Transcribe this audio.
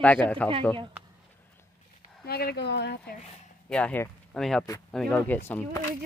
Back up, Costco. I gotta go all out there. Yeah, here. Let me help you. Let me go get some.